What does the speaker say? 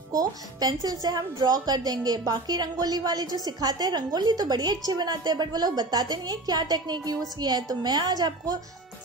को पेंसिल से हम ड्रॉ कर देंगे। बाकी रंगोली वाले जो सिखाते हैं रंगोली तो बड़ी अच्छी बनाते हैं, बट वो लोग बताते नहीं है क्या टेक्निक यूज़ किया है। तो मैं आज आपको